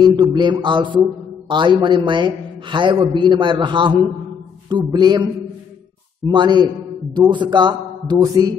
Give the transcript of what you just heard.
To blame also. I माने मैं, have been मैं रहा हूँ, टू ब्लेम माने दोष का, दोषी।